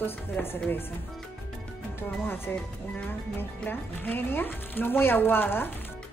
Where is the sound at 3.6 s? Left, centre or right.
Left.